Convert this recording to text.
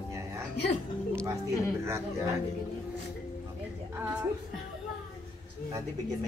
Ya, pasti berat ya. Gitu. Nanti bikin.